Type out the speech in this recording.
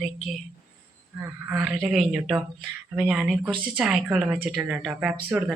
6:30 കഴിഞ്ഞു കേട്ടോ. അപ്പോൾ ഞാൻ കുറച്ച് ചായക്ക് വെള്ളം വെച്ചിട്ടുണ്ട് കേട്ടോ. പെപ്സ് കൊടുത്തിട്ടുണ്ട്.